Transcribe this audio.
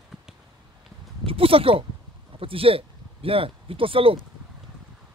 Tu pousses encore. Après, tu gères. Bien. Vite ton slalom.